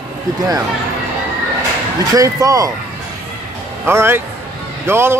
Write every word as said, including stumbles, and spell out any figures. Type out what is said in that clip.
Get down. You can't fall. All right. Go all the way.